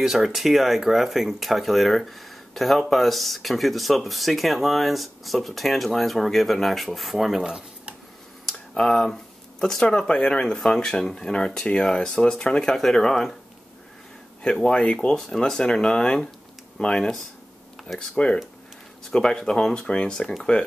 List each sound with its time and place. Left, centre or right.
0.0 s speech: centre
7.4 s a sound: centre
8.5 s speech: centre
14.4 s speech: centre